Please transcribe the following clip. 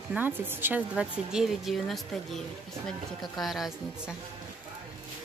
15, сейчас 29,99. Посмотрите, какая разница.